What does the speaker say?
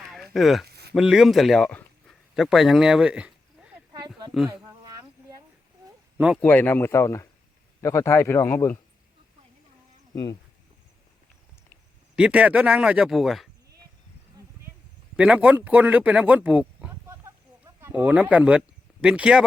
เออ มันลืมแต่แล้ว จักไปหยังแน่เว้ย ถ่ายสวนกล้วยความงามเลี้ยง เนาะ กล้วยนะมื้อเช้านะ เดี๋ยวค่อยถ่ายพี่น้องเขาเบิ่ง ติดแท้ตัวนางน้อยเจ้าปลูกอะ เป็นนำคนหรือเป็นนำคนปลูก โอ้ นำกันเบิด เป็นเครือ